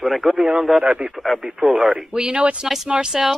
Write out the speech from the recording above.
When I go beyond that, I'd be foolhardy. Well, you know what's nice, Marcel?